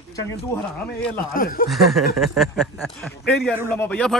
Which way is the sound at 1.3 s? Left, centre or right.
Left.